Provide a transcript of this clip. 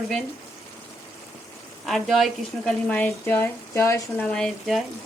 করবেন। আর জয় কৃষ্ণকালী মায়ের জয়, জয় সোনা মায়ের জয়।